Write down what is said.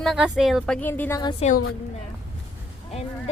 Naka-sale. Pag hindi naka-sale, wag na. And